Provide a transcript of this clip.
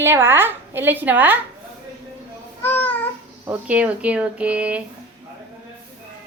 లేవా? వెళ్ళొచ్చినావా? Okay okay okay.